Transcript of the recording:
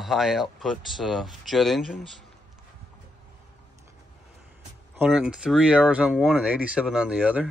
High output jet engines. 103 hours on one and 87 on the other.